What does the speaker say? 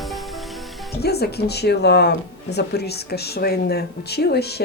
Я закінчила Запорізьке швейне училище.